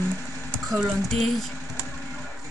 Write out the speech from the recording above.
Colon D.